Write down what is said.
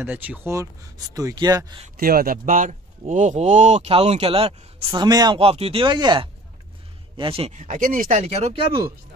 Чехол, стойка, tevada bar. Oho, kolonkalar sig'may ham qolibdi tevaga. Yashang. Aka, nechtalik korobka bu?